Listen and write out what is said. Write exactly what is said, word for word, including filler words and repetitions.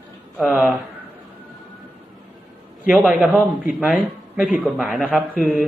เอ่อ เคี้ยวใบกระท่อมผิดไหมไม่ผิดกฎหมายนะครับ คือ